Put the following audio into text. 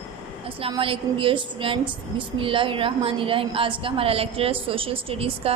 अस्सलाम वालेकुम dear students, बिस्मिल्लाहिर्रहमानिर्रहीम। आज का हमारा लेक्चर है सोशल स्टडीज़ का।